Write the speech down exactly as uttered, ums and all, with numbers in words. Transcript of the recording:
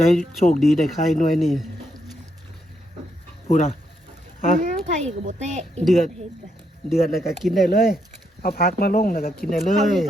ได้โชคดีได้ไข่หน่วยนี่ พูดอ่ะ ฮะ ไข่กับโบเต้ เดือด เดือดแล้วก็กินได้เลย เอาผักมาลงแล้วก็กินได้เลย